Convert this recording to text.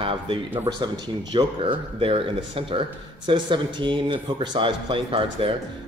Have the number 17 Joker there in the center. It says 17 poker size playing cards there.